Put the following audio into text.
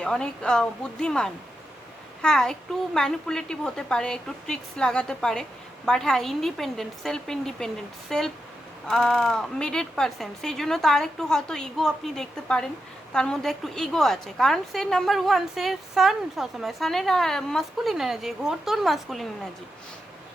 অনেক বুদ্ধিমান। হ্যাঁ, একটু ম্যানিপুলেটিভ হতে পারে, একটু ট্রিক্স লাগাতে পারে, বাট হ্যাঁ, independent, self independent, self maded person. সেই জন্য তার একটু হয়তো ইগো আপনি দেখতে পারেন, তার মধ্যে একটু ইগো আছে, কারণ সে নাম্বার ওয়ান, সে সান সবসময়, সানের মাস্কুলিন এনার্জি, ঘোরতর মাস্কুলিন এনার্জি।